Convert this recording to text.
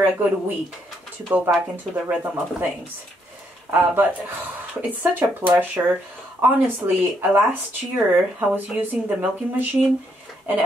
A good week to go back into the rhythm of things. But it's such a pleasure. Honestly, last year I was using the milking machine and